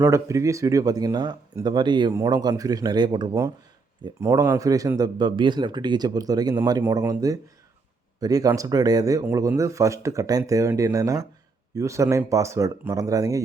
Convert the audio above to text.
நம்மளோட previous video பார்த்திங்கன்னா இந்த மாதிரி மோடம் கான்ஃபிகரேஷன் நிறைய போட்டிருப்போம். மோடம் கான்ஃபிகரேஷன் இந்த பிஎஸ்என்எல் FTTHஐ பொறுத்த வரைக்கும் இந்த மாதிரி மோடம் வந்து பெரிய கான்செப்டே கிடையாது. உங்களுக்கு வந்து ஃபஸ்ட்டு கட்டாயம் தேவை வேண்டிய என்னென்னா user name password மறந்துடாதீங்க.